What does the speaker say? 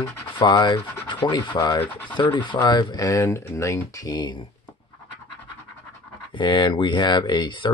5, 25, 35, and 19. And we have a